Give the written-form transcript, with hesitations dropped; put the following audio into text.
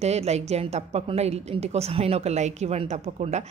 Like చేయండి తప్పకుండా, ఇంటి కోసమైనా ఒక లైక్ ఇవ్వండి తప్పకుండా.